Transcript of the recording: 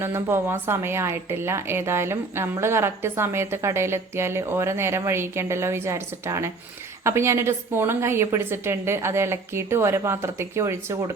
ഒന്നും പോവാൻ സമയമായിട്ടില്ല. ഏതായാലും നമ്മൾ കറക്റ്റ് സമയത്ത് കടയിലെത്തിയാൽ ഓരോ നേരം വഴിയിക്കണ്ടല്ലോ വിചാരിച്ചിട്ടാണ്. അപ്പം ഞാനൊരു സ്പൂണും കയ്യിൽ പിടിച്ചിട്ടുണ്ട്. അത് ഇളക്കിയിട്ട് ഓരോ പാത്രത്തേക്ക് ഒഴിച്ച് കൊടുക്കും.